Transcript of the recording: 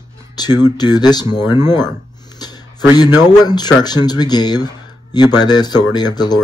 To do this more and more. For you know what instructions we gave you by the authority of the Lord.